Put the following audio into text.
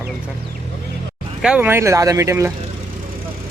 चालेल चालेल. काय भाव मागितलं दादा मीडियमला?